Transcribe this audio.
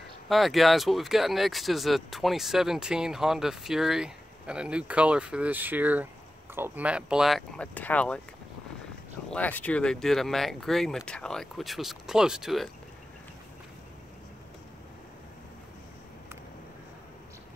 Alright guys, what we've got next is a 2017 Honda Fury and a new color for this year called matte black metallic. And last year they did a matte gray metallic, which was close to it.